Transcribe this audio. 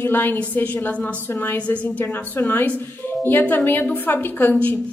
Guidelines, seja elas nacionais ou internacionais, e é também a do fabricante.